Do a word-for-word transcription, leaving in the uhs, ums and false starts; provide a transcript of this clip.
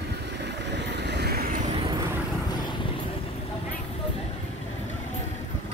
(no speech)